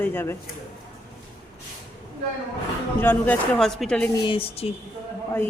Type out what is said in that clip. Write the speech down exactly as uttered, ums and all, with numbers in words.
হয়ে যাবে। জনুকে আজকে হসপিটালে নিয়ে এসেছি। ওই।